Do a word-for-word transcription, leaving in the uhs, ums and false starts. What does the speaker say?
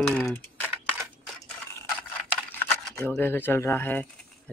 देखो कैसे चल रहा है।